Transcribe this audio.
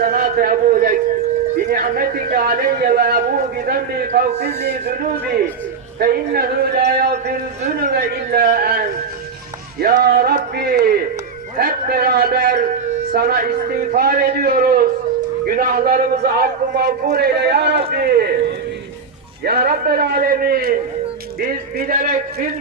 Hasenat ebu lek bi ni'metike aleyye ve ebu bi zenbi faghfir li zunubi fe innehu la yaghfiru zunube illa ent. Ya Rabbi, hep beraber sana istiğfar ediyoruz. Günahlarımızı affı mağfur eyle ya Rabbi. Ya Rabbel Alemin, biz bilerek.